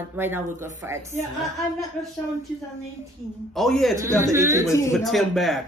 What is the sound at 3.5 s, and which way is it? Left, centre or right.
Speech, centre.